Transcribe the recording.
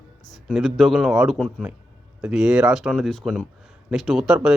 నిరుద్యోగులను ఆడుకుంటున్నాయి. అది ఏ రాష్ట్రాన్ని తీసుకోండి. నెక్స్ట్ ఉత్తరప్రదేశ్.